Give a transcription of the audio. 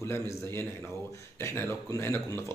كلها مش زينا هنا. هو إحنا لو كنا هنا كنا.